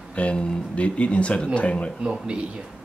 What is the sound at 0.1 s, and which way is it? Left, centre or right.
Speech, left.